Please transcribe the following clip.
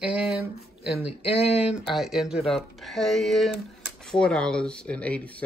And in the end, I ended up paying $4.80.